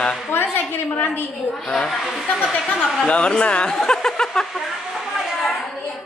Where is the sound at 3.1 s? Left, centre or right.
Left.